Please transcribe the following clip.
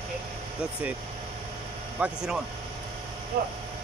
That's it. Baki sini.